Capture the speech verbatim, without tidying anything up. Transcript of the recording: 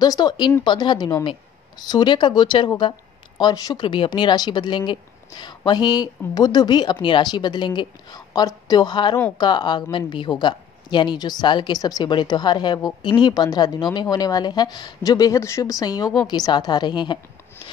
दोस्तों, इन पंद्रह दिनों में सूर्य का गोचर होगा और शुक्र भी अपनी राशि बदलेंगे, वहीं बुध भी अपनी राशि बदलेंगे और त्योहारों का आगमन भी होगा। यानी जो साल के सबसे बड़े त्यौहार है वो इन्हीं पंद्रह दिनों में होने वाले हैं, जो बेहद शुभ संयोगों के साथ आ रहे हैं।